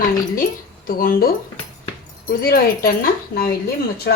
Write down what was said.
ನಾವಿಲ್ಲಿ ತಗೊಂಡು ಉಳಿದಿರೋ ಹಿಟ್ಟನ್ನು ನಾವಿಲ್ಲಿ ಮುಚ್ಚಳ.